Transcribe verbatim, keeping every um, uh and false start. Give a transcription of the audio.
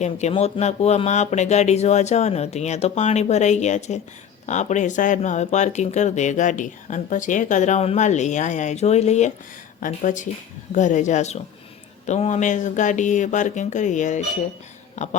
કેમ કે મોતના કૂવામાં આપણે ગાડી જોવા જવાનું હતું, અહીંયા તો પાણી ભરાઈ ગયા છે. તો આપણે સાઈડમાં હવે પાર્કિંગ કરી દઈએ ગાડી અને પછી એકાદ રાઉન્ડ મારી લઈએ, અહીંયા જોઈ લઈએ અને પછી ઘરે જાશું. તો હું અમે ગાડી પાર્કિંગ કરી રહ્યા છે. આ.